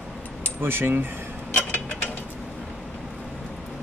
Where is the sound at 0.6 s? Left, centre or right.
Right.